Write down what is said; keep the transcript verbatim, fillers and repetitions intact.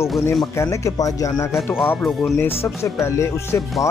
लोगों ने मैकेनिक के पास जाना है तो आप लोगों ने सबसे पहले उससे बात।